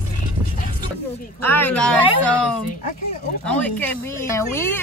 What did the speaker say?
All right, guys, so I'm with KB and we